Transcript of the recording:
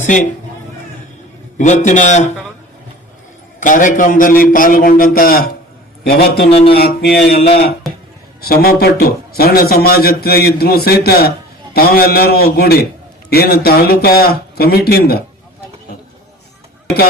ಇವತ್ತಿನ ಕಾರ್ಯಕ್ರಮದಲ್ಲಿ ಪಾಲ್ಗೊಂಡಂತ ಯಾವತ್ತು ನನ್ನ ಆತ್ಮೀಯ ಎಲ್ಲ ಶ್ರಮಪಟ್ಟು ಸಣ್ಣ ಸಮಾಜ ಇದ್ರೂ ಸಹಿತ ತಾವೆಲ್ಲರೂ ಒಗ್ಗೂಡಿ ಏನು ತಾಲೂಕಾ ಕಮಿಟಿಯಿಂದ.